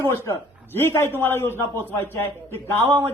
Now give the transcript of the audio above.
गोष्ट, जी काही तुम्हाला योजना पोहोचवायची आहे ती गावामध्ये.